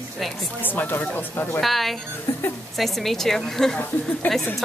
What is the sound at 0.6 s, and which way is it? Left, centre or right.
Speech, left.